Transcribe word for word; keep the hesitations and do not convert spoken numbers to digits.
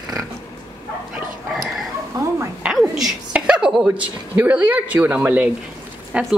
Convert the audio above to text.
Oh my Ouch. Goodness. Ouch. You really are chewing on my leg. That's